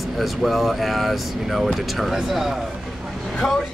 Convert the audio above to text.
As well as, you know, a deterrent.